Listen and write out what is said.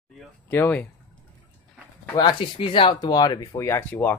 Get over here. Well, actually squeeze out the water before you actually walk.